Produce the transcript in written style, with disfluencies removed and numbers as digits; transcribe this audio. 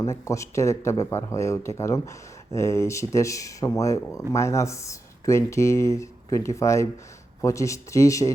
অনেক কষ্টের একটা ব্যাপার হয়ে ওঠে। কারণ এই শীতের সময় -20, 25, 25, 30 এই।